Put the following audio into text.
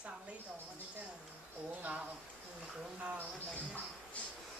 Sang lei dong ma ni cha. Ko nga. Ko nga ma da.